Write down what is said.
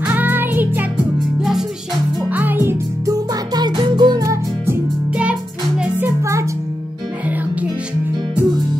Aici tu, eu sunt șeful aici, tu mă taci din gură, țin te pune să faci, mereu chiși tu.